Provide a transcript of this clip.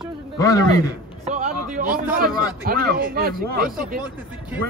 Go ahead and read it. So out of your own logic, they should get.